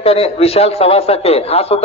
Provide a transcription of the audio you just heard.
ठिकाणी विशाल सवासाके हा सुद्धा.